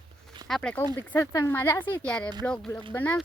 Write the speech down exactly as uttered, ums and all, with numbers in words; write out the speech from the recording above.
આપણે કોઈક દી સત્સંગમાં જાશી ત્યારે બ્લોગ બ્લોગ બનાવશી.